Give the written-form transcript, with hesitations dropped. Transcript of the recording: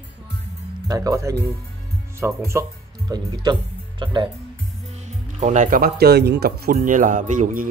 Đây các bác thấy những sò công suất rồi những cái chân rất đẹp. Còn này các bác chơi những cặp full như là ví dụ như.